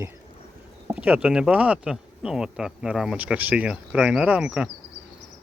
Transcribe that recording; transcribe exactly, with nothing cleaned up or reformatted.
Хоча то небагато, ну отак, на рамочках ще є крайна рамка.